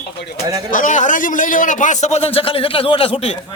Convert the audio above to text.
હાલો, આ હરાજીમાં લઈ લેવાના. પાંચ સફરજન છે ખાલી, જેટલા જોવો એટલા છૂટી.